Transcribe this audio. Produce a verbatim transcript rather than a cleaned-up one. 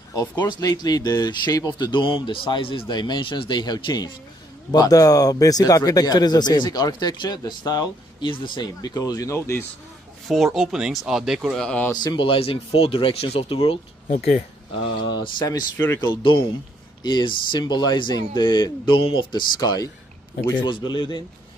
Of course, lately the shape of the dome, the sizes, dimensions, they have changed. But the basic architecture tra- yeah, the is the same. Basic architecture, the style is the same because you know these four openings are decor- uh, symbolizing four directions of the world. Okay. Uh, semispherical dome is symbolizing the dome of the sky, which Okay. was believed in.